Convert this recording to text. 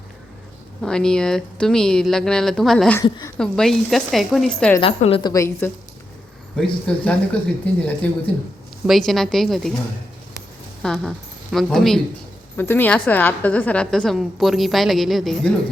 आणि तुम्ही लग्नाला तुम्हाला बाई कसं काय, कोणी स्थळ दाखवलं होतं बाईचं? बाईचं तर चांगलं कसं, त्यांचे नातेवाईक होते ना. बाईचे नातेवाईक होते का? हां. हां हां मग तुम्ही असं आत्ता जसं राहत तसं पोरगी पाहायला गेले होते का? गेलो होतो.